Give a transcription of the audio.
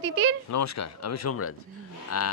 তিতির। নমস্কার, আমি সোমরাজ।